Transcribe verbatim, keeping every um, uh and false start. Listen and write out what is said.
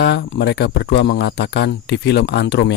Mereka berdua mengatakan di film Antrum.